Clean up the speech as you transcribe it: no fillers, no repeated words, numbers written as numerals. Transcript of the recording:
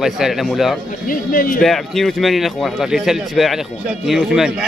الله يسهل على مولاها. تباع ب 82 اخوان، حضر لي حتى تباع الاخوان 82.